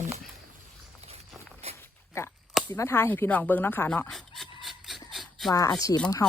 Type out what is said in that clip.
กะสิมาถ่ายให้พี่น้องเบิ่งเนาะค่ะเนาะ ว่าอาชีพของเฮา